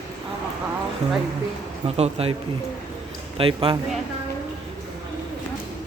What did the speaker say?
Ah, Macau, Taipei. Macau, Taipei. Taipa.